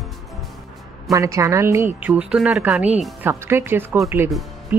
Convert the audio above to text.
మన ఛానల్ని చూస్తున్నారు కానీ సబ్స్క్రైబ్ చేసుకోవట్లేదు.